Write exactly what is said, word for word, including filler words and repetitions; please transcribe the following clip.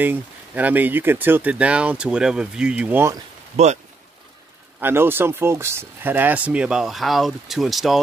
And I mean, you can tilt it down to whatever view you want, but I know some folks had asked me about how to install.